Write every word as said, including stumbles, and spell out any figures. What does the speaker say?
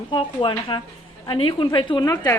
พ่อครัวนะคะ อันนี้คุณไพฑูรย์นอกจาก